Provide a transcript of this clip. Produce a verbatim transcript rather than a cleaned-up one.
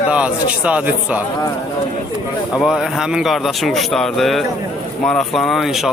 Daha az, iki saat, üç saat. Amma həmin qardaşın quşlarıdır. Maraqlanan inşallah.